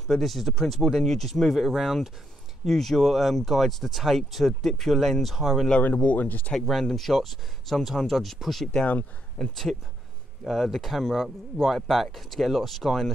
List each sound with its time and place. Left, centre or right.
0.0 s speech: centre
5.9 s speech: left
6.6 s speech: centre